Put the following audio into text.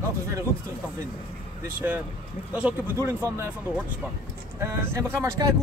Altijd weer de route terug kan vinden. Dus dat is ook de bedoeling van de Hortusbank. En we gaan maar eens kijken.